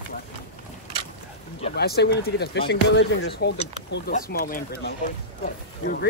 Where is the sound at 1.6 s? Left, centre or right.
Left.